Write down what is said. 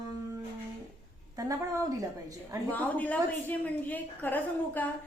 त्यांना पण वाव दिला पाहिजे आणि हे वाव दिला पाहिजे. म्हणजे खरं सांगू का?